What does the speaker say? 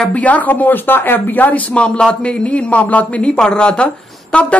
FBR खामोश था, FBR इस मामलात में नहीं, इन मामलात में नहीं पड़ रहा था, तब तक।